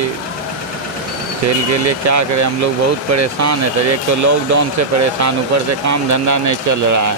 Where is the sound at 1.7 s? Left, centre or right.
Right.